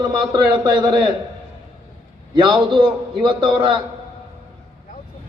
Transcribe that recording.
ಮಾತ್ರ ಹೇಳ್ತಾ ಇದ್ದಾರೆ. ಯಾವುದು ಇವತ್ತವರ.